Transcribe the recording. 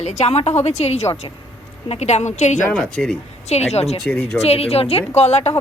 জামাটা হবে cherry georgette নাকি diamond? Cherry georgette. না, cherry. Cherry georgette, cherry georgette, গলাটা হবে।